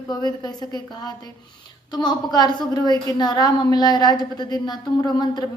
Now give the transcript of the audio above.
कोविद कह सके कहाते। तुम उपकार सुग्रीवहि कीन्हा, राम मिलाए राजपद दीन्हा. तुमरो मंत्र.